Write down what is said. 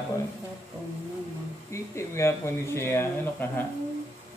Titi gyapon ni siya. Ano ka ha?